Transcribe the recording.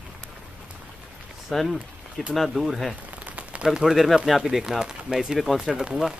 सन कितना दूर है, और अभी थोड़ी देर में अपने आप ही देखना आप, मैं इसी पे कॉन्सेंट्रेट रखूँगा।